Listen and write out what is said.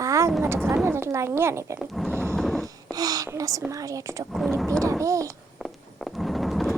ငါတကားနဲ့လာညံ့နေပြန်ပြီ။အဲနတ်စမာရီတော်တော်ကိုကြီးပေးတာပဲ။